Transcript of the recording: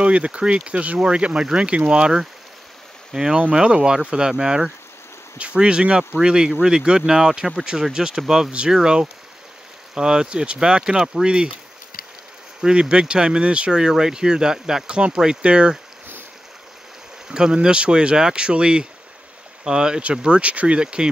Show you the creek. This is where I get my drinking water and all my other water for that matter. It's freezing up really, really good now. Temperatures are just above zero. It's backing up really, really big time in this area right here. That clump right there coming this way is actually, it's a birch tree that came